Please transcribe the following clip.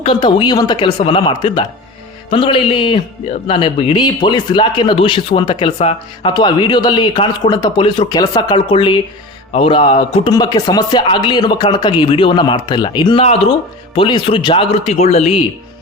ಅಂತ ಉಗಿಯುವಂಥ ಕೆಲಸವನ್ನ ಮಾಡ್ತಿದ್ದಾರೆ. ಬಂಧುಗಳೇ, ಇಲ್ಲಿ ನಾನು ಇಡೀ ಪೊಲೀಸ್ ಇಲಾಖೆಯನ್ನು ದೂಷಿಸುವಂಥ ಕೆಲಸ ಅಥವಾ ವಿಡಿಯೋದಲ್ಲಿ ಕಾಣಿಸ್ಕೊಂಡಂಥ ಪೊಲೀಸರು ಕೆಲಸ ಕಳ್ಕೊಳ್ಳಿ, ಅವರ ಕುಟುಂಬಕ್ಕೆ ಸಮಸ್ಯೆ ಆಗಲಿ ಎನ್ನುವ ಕಾರಣಕ್ಕಾಗಿ ಈ ವಿಡಿಯೋವನ್ನು ಮಾಡ್ತಾ ಇಲ್ಲ. ಇನ್ನಾದರೂ ಪೊಲೀಸರು ಜಾಗೃತಿಗೊಳ್ಳಲಿ.